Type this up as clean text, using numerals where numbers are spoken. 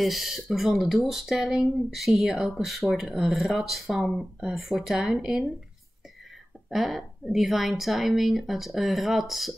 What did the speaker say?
Is van de doelstelling. Ik zie hier ook een soort rad van fortuin in. Divine timing, het rad.